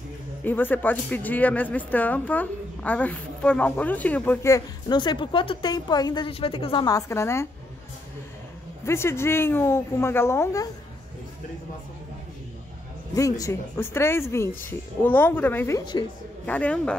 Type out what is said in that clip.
E você pode pedir a mesma estampa, aí vai formar um conjuntinho, porque não sei por quanto tempo ainda a gente vai ter que usar máscara, né? Vestidinho com manga longa. 20. Os três, 20. O longo também 20? Caramba!